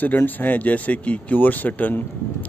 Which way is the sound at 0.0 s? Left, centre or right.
Left.